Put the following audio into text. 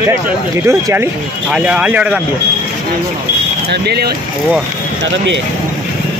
કીધું ચાલી હાલ હાલ લેવડો તમે બે. બે લેવા. ઓ. તારા બે.